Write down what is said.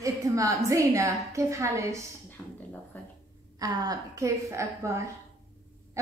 تمام. زينة، كيف حالش؟ الحمد لله بخير. كيف أخبار؟